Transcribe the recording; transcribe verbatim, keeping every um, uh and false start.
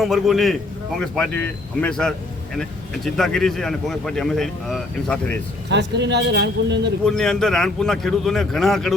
વર્ગોની કોંગ્રેસ પાર્ટી હંમેશા એને એની ચિંતા કરી છે અને કોંગ્રેસ પાર્ટી હંમેશા અ, એની સાથે રહે છે. ખાસ કરીને આજે રાણપુરની અંદર રાણપુરની અંદર રાણપુરના ખેડૂતોને ઘણા.